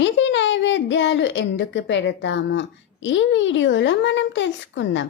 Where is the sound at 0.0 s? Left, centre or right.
Left.